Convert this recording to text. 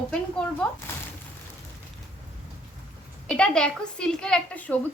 Open করব। এটা দেখো, সিল্কের একটা সবুজ।